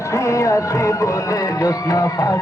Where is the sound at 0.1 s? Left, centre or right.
Left.